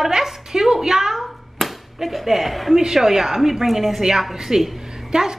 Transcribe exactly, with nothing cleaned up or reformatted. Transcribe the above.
That's cute, y'all. Look at that. Let me show y'all. Let me bring it in so y'all can see. That's